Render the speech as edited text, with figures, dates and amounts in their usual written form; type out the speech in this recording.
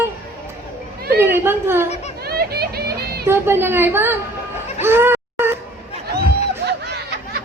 เป็นยังไงบ้างเธอ เธอเป็นยังไงบ้าง